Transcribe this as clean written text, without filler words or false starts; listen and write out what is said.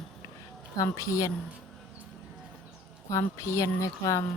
ความเพียร ความเพียรในความ